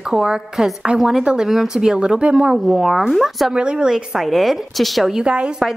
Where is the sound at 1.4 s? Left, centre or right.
Centre.